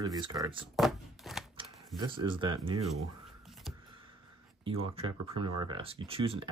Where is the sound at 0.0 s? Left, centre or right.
Centre.